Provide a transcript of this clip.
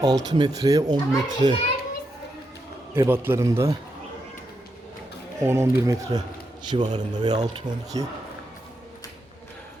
6 metreye 10 metre ebatlarında, 10-11 metre civarında veya 6-12.